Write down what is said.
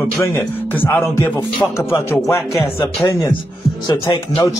Bring it, cause I don't give a fuck about your whack ass opinions. So take notes.